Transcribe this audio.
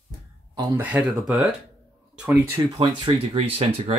On the head of the bird, 22.3 degrees centigrade.